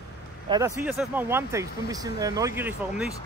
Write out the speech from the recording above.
Das Video ist erstmal One-Take. Ich bin ein bisschen neugierig, warum nicht?